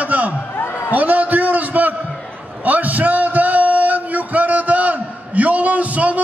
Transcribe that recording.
Adam. Ona diyoruz bak, aşağıdan yukarıdan yolun sonu.